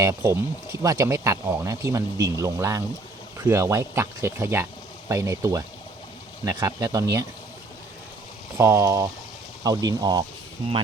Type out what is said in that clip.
ผมคิดว่าจะไม่ตัดออกนะที่มันดิ่งลงล่างเผื่อไว้กักเศษขยะไปในตัว นะครับ และตอนนี้ พอเอาดินออกมัน